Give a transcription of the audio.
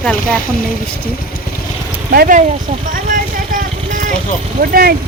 হালকা, এখন নেই বৃষ্টি। Bye bye Asha, good night.